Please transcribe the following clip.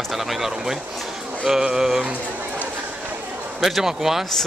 Astea la noi, la români. Mergem acum.